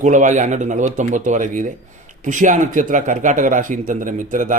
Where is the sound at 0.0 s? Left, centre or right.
Right.